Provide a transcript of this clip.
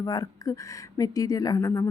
Work മെറ്റീരിയലാണ്. നമ്മൾ.